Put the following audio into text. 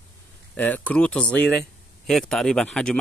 كروت صغيرة هيك تقريبا حجمها.